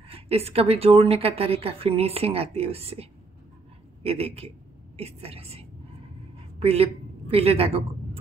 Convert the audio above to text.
इसका भी जोड़ने का तरीका, फिनिशिंग आती है उससे। ये देखिए इस तरह से पीले पीले धागों को।